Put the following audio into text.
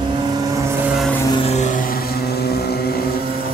(no speech)